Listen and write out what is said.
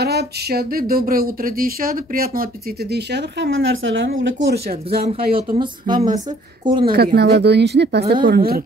Qarab tushadi, "Доброе утро" deyishadi, "Приятного аппетита" deyishadi, hamma narsalarni ular ko'rishadi. Bizani hayotimiz hammasi ko'rinadi. Как на ладони, shunday pastda ko'rinib turibdi.